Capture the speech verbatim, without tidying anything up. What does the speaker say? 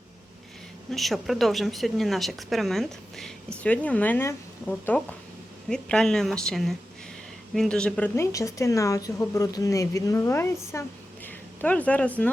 Ну що, продовжимо сьогодні наш експеримент. І сьогодні у мене лоток від пральної машини. Він дуже брудний, частина цього бруду не відмивається. Тож зараз знову.